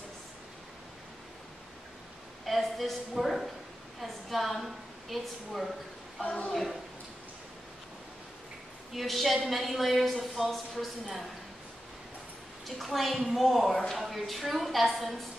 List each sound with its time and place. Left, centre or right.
2.4 s a woman's voice: centre
6.2 s a woman's voice: left
6.5 s a woman's voice: centre
8.9 s a woman's voice: centre
12.6 s a woman's voice: centre